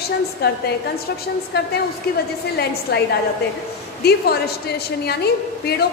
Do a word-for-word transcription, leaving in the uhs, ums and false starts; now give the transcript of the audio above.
करते हैं, कंस्ट्रक्शंस करते हैं, उसकी वजह से लैंडस्लाइड आ जाते हैं। डिफॉरेस्टेशन यानी पेड़ों।